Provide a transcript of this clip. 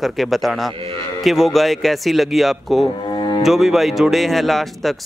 करके बताना कि वो गाय कैसी लगी आपको। जो भी भाई जुड़े हैं लास्ट तक।